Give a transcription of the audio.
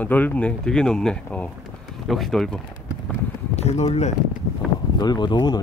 넓네. 되게 넓네. 역시 넓어. 개놀래. 넓어. 너무 넓어.